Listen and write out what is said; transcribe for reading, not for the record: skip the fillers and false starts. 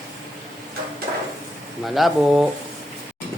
Malabo.